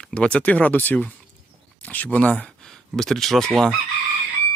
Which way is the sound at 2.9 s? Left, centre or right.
Centre.